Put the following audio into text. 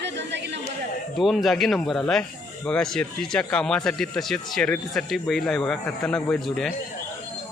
दोन जागी नंबर आलाय. बघा, शेतीच्या कामासाठी तसेच शर्यतीसाठी बैल आहे. बघा, खतरनाक बैल जोडी आहे.